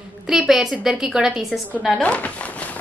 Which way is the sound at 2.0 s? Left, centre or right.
Centre.